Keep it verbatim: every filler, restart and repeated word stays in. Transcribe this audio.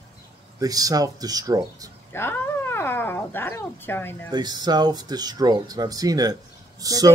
They self-destruct. Oh, that old China. They self-destruct, and I've seen it so.